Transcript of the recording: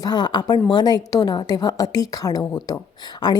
जेव्हा आपण मन ऐकतो ना, तेव्हा अति खाणं होतं आणि.